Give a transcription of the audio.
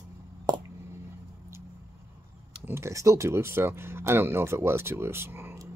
Okay, still too loose, so I don't know if it was too loose.